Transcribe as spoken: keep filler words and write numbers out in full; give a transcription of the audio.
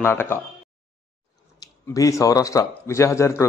Karnataka. B Saurashtra Vijay Hazare trophy.